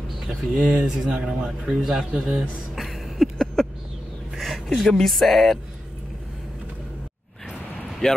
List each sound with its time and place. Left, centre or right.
0.3 s speech: centre
0.7 s a man's voice: centre
2.7 s a sound: centre
4.8 s speech: centre
8.0 s speech: centre